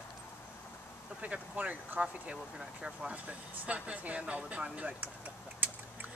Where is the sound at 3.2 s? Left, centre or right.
Right.